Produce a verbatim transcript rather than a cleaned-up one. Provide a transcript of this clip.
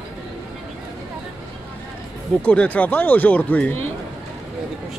Beaucoup de travail aujourd'hui.